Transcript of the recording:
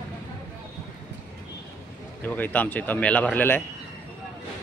हे बघा, इथं आमच्या इथं मेला भरलेला आहे.